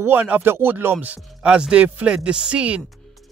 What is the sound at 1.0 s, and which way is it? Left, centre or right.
Speech, right.